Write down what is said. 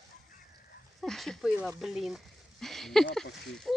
Зачепила, блін. Нема пакет.